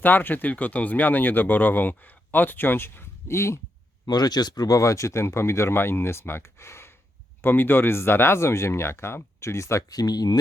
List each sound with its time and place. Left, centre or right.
0.0 s speech: left
4.0 s speech: left
9.9 s speech: left